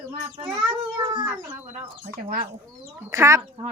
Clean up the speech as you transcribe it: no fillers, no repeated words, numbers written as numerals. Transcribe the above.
มาไปมา ขับเขาก็ได้ เขาจังว่า ครับ